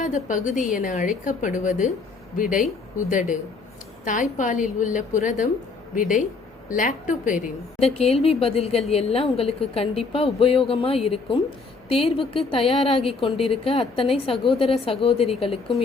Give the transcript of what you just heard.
பகுதி என அழைக்கப்படுவது? விடை உதடு. தாய்ப்பாலில் உள்ள புரதம்? விடை லாக்டோபெரின். இந்த கேள்வி பதில்கள் எல்லாம் உங்களுக்கு கண்டிப்பாக உபயோகமாக இருக்கும். தேர்வுக்கு தயாராகி கொண்டிருக்க அத்தனை சகோதர சகோதரிகளுக்கும்.